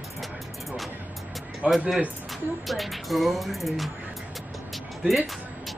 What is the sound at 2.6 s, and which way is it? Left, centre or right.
Speech, centre.